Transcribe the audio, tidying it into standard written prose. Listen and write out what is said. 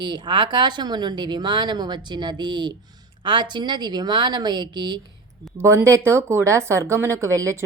ఆకాశము నుండి విమానము వచ్చినది. ఆ చిన్నది విమానము ఎక్కి బొందెతో కూడా స్వర్గమునకు.